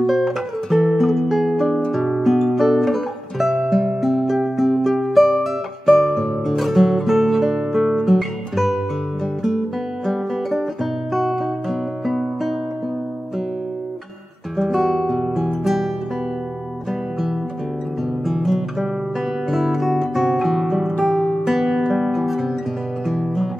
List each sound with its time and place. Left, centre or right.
0.0 s music: centre
7.9 s guitar: centre
10.0 s music: centre
14.6 s guitar: centre
18.2 s guitar: centre
19.5 s music: centre
21.5 s guitar: centre
23.0 s music: centre